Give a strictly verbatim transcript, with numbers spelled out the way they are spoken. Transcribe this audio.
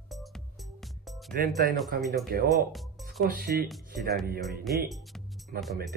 全体の髪の毛を少し左寄りにまとめて。